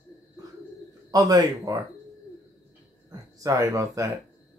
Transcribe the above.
Oh, there you are. Sorry about that.